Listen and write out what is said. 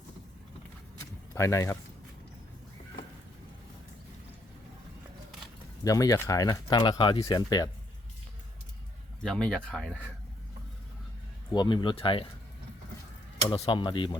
ภายในครับ ยังไม่อยากขายนะ ตั้งราคาที่180,000ยังไม่อยากขายนะ กลัวไม่มีรถใช้ เพราะเราซ่อมมาดีหมด